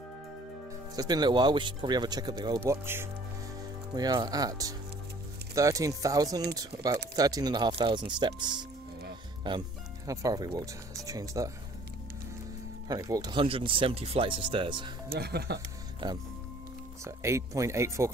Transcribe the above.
So it's been a little while, we should probably have a check at the old watch. We are at 13,000, about 13,500 steps. Oh, wow. How far have we walked? Let's change that. Apparently we've walked 170 flights of stairs. So 8.84